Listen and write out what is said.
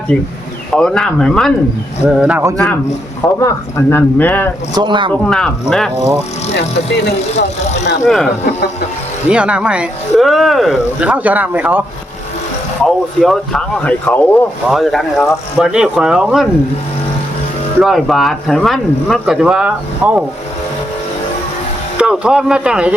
สิเอาน้ำให้มัน เออ น้ำเขากิน น้ำเขามาอันนั้นแม่ ส่งน้ำ ส่งน้ำแม่ โอ้ เนี่ย แต่ตีหนึ่งที่เขาเอาน้ำ เออ นี่เอาน้ำมาให้ เออ หรือเขาจะเอาน้ำให้เขา เอาเสียวถังให้เขา อ๋อ จะถังให้เขา บัดนี้ข่อยเอาเงิน 100 บาทให้มัน มันก็จะว่า เอ้า เจ้าทอนมาจังไหน